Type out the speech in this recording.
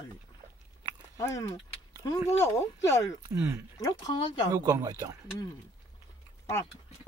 あ、でも本当だ、起きある。うん。よく考えた。よく考えた。うん。あ。